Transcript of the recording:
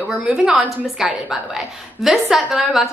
We're moving on to Missguided, by the way. This set that I'm about to